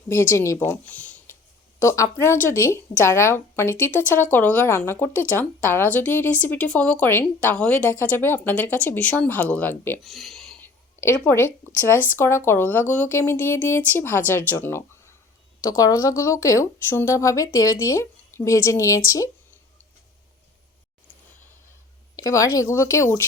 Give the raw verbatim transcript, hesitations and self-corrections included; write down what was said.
ভেজে নিব। তো আপনারা যদি যারা মানে তিতা ছাড়া করলা রান্না করতে চান, তারা যদি এই রেসিপিটি ফলো করেন তাহলে দেখা যাবে আপনাদের কাছে ভীষণ ভালো লাগবে। এরপরে স্লাইস করা করলাগুলোকে আমি দিয়ে দিয়েছি ভাজার জন্য। তো করলাগুলোকেও সুন্দরভাবে তেল দিয়ে ভেজে নিয়েছি। এবার এগুলোকে উঠিয়ে